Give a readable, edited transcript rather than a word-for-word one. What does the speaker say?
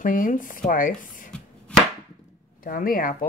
Clean slice down the apple.